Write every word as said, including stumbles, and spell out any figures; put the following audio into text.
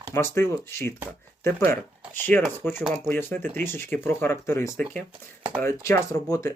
Мастило, щітка. Тепер ще раз хочу вам пояснити трішечки про характеристики. Е, Час роботи.